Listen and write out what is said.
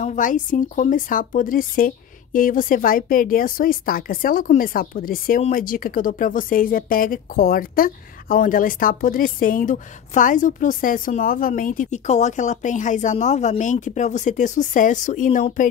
Vai sim começar a apodrecer e aí você vai perder a sua estaca. Se ela começar a apodrecer, uma dica que eu dou pra vocês é pega e corta aonde ela está apodrecendo, faz o processo novamente e coloca ela pra enraizar novamente pra você ter sucesso e não perder.